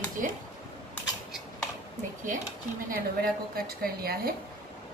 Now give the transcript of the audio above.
देखिए मैंने एलोवेरा को कट कर लिया है।